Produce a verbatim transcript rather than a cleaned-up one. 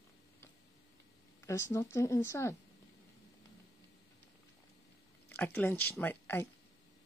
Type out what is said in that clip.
There's nothing inside. I clenched my I.